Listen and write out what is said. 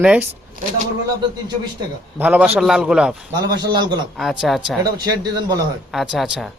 Next. এটা পড়বে হলো আপনার 320 টাকা। ভালোবাসার লাল গোলাপ। ভালোবাসার লাল গোলাপ। আচ্ছা আচ্ছা। এটা শেড ডিজাইন বলা হয়। আচ্ছা আচ্ছা।